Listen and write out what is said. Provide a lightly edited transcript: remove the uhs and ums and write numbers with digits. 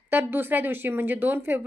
तर दुसऱ्या दिवशी म्हणजे 2 फेब्रुवारी.